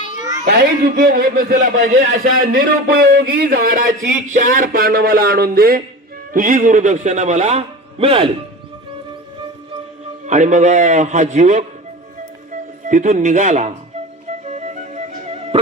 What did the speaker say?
काहीच उपयोग होत नसेला पाहिजे, अशा निरुपयोगी झाडाची चार पानं मला आणून दे, तुझी गुरुदक्षिणा मला मिळाली. आणि मग हा जीवक तिथून निघाला.